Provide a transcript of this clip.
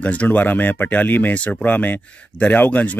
गंजडुंडवारा में, पटियाली में, सिरपुरा में, दरियावगंज।